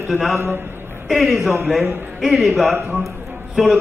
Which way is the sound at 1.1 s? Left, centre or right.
Centre.